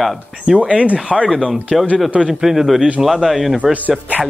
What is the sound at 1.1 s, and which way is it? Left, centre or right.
Speech, centre.